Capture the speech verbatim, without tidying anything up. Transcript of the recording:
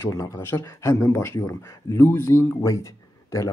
Olun arkadaşlar. Hemen başlıyorum. Losing weight. Değerli.